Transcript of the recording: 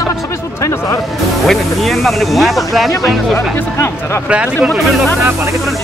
26 foot छैन sir. होइन, नियममा भनेको उहाँको प्राधिकरणको उसमा। त्यसो कहाँ हुन्छ र? प्राधिकरणको यो नक्सामा भनेको।